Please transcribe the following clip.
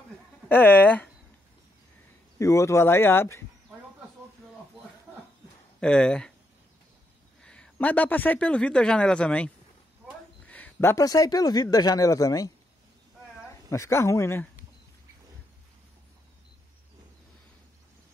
É. E o outro vai lá e abre. Aí uma pessoa que estiver lá fora. É. Mas dá pra sair pelo vidro da janela também. Dá pra sair pelo vidro da janela também. Mas fica ruim, né?